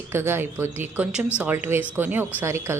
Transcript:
చిక్కగా అయిపోద్ది. కొంచెం సాల్ట్ వేసుకొని ఒకసారి.